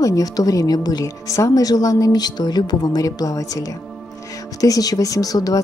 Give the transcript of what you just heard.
В то время были самой желанной мечтой любого мореплавателя. В 1820